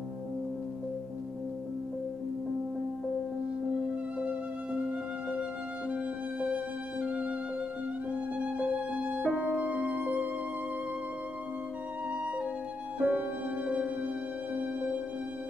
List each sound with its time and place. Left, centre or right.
6.5 s music: right
8.4 s music: right
13.0 s music: right